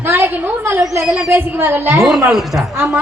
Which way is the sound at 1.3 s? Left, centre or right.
Right.